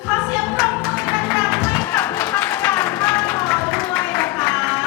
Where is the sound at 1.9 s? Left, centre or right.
Left.